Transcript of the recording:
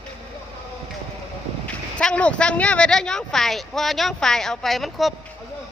สั่งลูกสั่งเมียไว้เด้อย่องฝ่ายพอย่องฝ่ายเอาไปมันครบ